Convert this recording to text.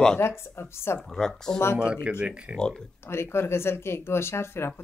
रक्स अब सब रक्स उमा के देखेंगे। बहुत। और एक और गजल के एक दो अशार फिर आपको।